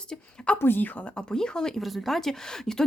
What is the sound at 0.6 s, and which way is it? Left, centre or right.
Speech, left.